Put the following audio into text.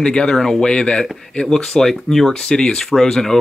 Together in a way that it looks like New York City is frozen over.